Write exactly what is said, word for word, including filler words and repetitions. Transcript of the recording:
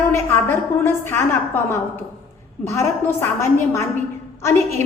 આદરપૂર્ણ સ્થાન આપવામાં આવતું. ભારતનો સામાન્ય માનવી અને.